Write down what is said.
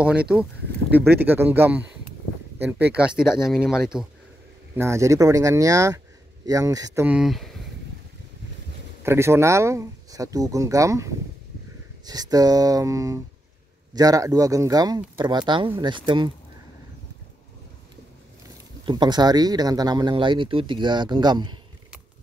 Pohon itu diberi 3 genggam NPK setidaknya minimal itu. Nah, jadi perbandingannya yang sistem tradisional 1 genggam, sistem jarak 2 genggam per batang, dan sistem tumpang sari dengan tanaman yang lain itu 3 genggam.